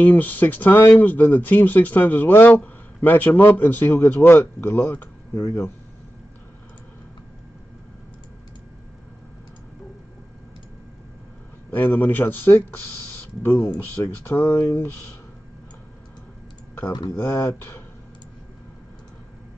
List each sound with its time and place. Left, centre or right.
0.0 s speech: left
11.7 s speech: left
13.4 s speech: left
13.7 s speech: left
17.2 s speech: left